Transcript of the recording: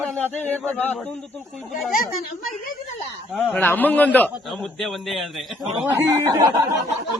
ಅದೇ ಹೇಳ್ಬಾರ್ದು, ಅತ್ತೊಂದು ತುಂಡು ಕುಯ್ಬಿಡ್ಲ. ನೋಡ ಅಮ್ಮಂಗೊಂದು. ಮುದ್ದೆ ಒಂದೇ ಆದ್ರೆ.